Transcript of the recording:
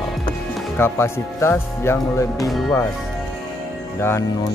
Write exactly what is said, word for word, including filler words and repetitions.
Kapasitas yang lebih luas dan.